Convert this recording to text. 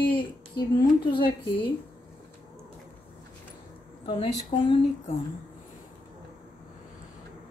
Que muitos aqui estão nem se comunicando.